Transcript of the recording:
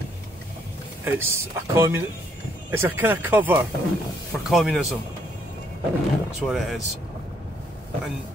It's a kind of cover for communism. That's what it is. And